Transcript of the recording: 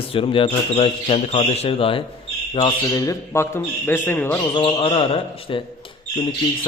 İstiyorum. Diğer tarafta belki kendi kardeşleri dahi rahatsız edebilir. Baktım beslemiyorlar. O zaman ara ara işte günlük bir iki